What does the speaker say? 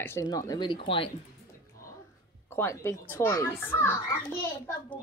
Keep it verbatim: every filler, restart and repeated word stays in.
Actually not, they're really quite, quite big toys. Yeah, bubble.